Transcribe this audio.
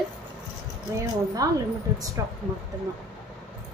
வேணும் தான், limited stock மட்டும்தான்.